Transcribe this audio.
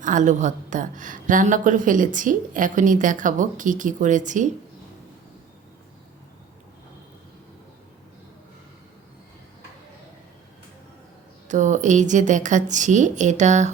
আলু ভর্তা। রান্না করে ফেলেছি, এখনই দেখাবো কি কি করেছি। তো এই যে দেখাচ্ছি, এটা।